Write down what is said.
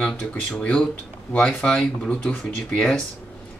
גם את הקישוריות, Wi-Fi, Bluetooth ו-GPS.